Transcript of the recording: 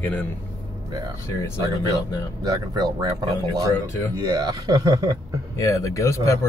In seriously in the mouth now. Yeah, I can feel it ramping up a lot. Throat too. Yeah. Yeah, the ghost pepper.